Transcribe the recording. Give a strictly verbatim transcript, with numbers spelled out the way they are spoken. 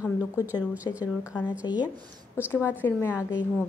हम लोग को ज़रूर से ज़रूर खाना चाहिए। उसके बाद फिर मैं आ गई हूँ।